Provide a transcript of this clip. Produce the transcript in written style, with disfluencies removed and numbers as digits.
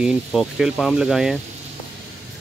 3 foxtail palm लगाए हैं।